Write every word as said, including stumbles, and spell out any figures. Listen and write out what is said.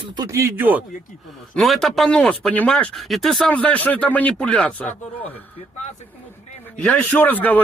тут не идет. Ну, який понос? Ну, это понос, понимаешь? И ты сам знаешь, что это манипуляция. Дороги. пятнадцать минут времени. Я еще раз говорю.